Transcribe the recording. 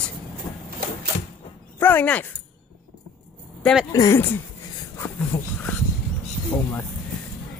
Throwing knife. Damn it. Oh my.